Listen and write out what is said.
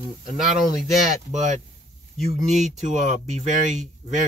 And not only that, but you need to be very, very